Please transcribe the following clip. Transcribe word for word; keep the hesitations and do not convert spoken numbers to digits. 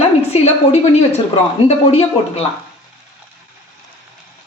மிக்சியில் பொடி பண்ணி வச்சுருக்குறோம். இந்த பொடியை போட்டுக்கலாம்.